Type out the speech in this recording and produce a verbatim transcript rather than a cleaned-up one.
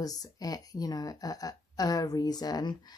Was, you know, a, a, a reason.